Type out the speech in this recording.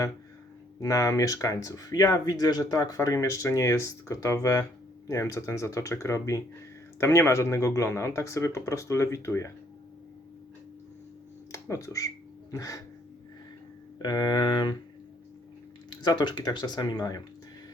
Na mieszkańców. Ja widzę, że to akwarium jeszcze nie jest gotowe. Nie wiem, co ten zatoczek robi. Tam nie ma żadnego glona, on tak sobie po prostu lewituje. No cóż. Zatoczki tak czasami mają.